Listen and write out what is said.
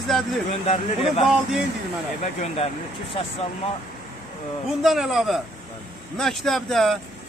Gizlədilir. Bunu Göndərilir evə. Valideyn deyir mənə. Evə göndərilir ki, səs salma. Bundan əlavə məktəbdə.